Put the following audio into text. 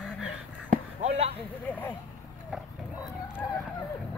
Molla.